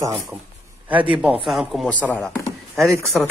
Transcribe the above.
فهمكم هذه، bon فهمكم واش صرا. هذه تكسرت.